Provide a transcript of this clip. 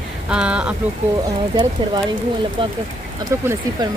आप लोग को ज़ियारत करवा रही हूँ। अल्लाह पाक आप सबको नसीब फरमाए।